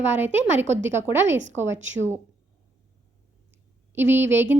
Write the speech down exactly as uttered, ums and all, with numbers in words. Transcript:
వారైతే మరికొద్దిగా కూడా వేసుకోవచ్చు. ఇవి వేగిన.